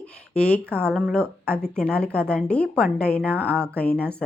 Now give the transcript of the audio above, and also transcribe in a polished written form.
ఏ కాలంలో అవి తినాలి కదండి, పండైనా ఆకైనా సరే.